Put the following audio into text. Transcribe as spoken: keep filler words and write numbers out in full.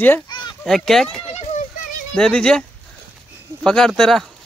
ये एक केक दे दीजिए, पकड़ तेरा।